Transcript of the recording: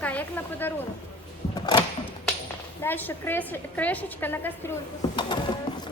Як на подарунок. Далі кришечка на кастрюльку.